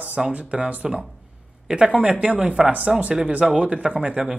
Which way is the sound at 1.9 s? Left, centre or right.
Right.